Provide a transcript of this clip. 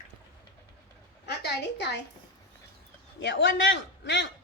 เอาจ่อยดิจ่อย อย่าอ้วนนั่ง นั่ง